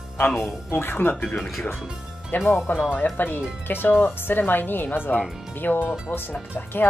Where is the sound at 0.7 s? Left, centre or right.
Left.